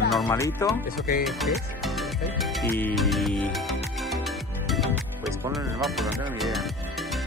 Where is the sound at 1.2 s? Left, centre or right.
Centre.